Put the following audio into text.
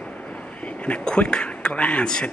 And a quick glance at